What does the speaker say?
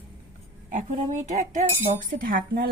এখন আমি এটা একটা বক্সে ঢাকনা।